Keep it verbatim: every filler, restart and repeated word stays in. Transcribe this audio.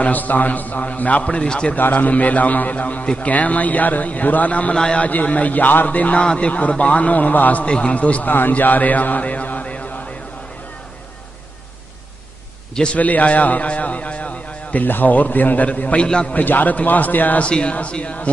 अफगानिस्तान, मैं अपने रिश्तेदारां नूं मिल आवां ते कहवां यार बुरा ना मनाया जे, मैं यार दे नां ते कुर्बान होण वास्ते हिंदुस्तान जा रहा हां। जिस वेले आया ते लाहौर दे अंदर पहला तजारत वास्ते आया सी।